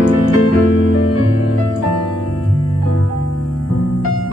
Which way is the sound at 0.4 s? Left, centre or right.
Left.